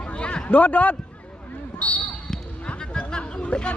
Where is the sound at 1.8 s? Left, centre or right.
Left.